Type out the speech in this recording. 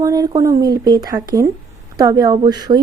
মনের কোনো মিল পেয়ে থাকেন তবে অবশ্যই।